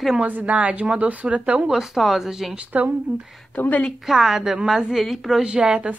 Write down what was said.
Cremosidade, uma doçura tão gostosa, gente, tão, tão delicada, mas ele projeta.